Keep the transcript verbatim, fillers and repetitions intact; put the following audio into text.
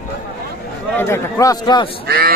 এটা একটা cross cross.